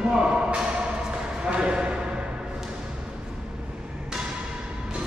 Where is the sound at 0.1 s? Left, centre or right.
Centre.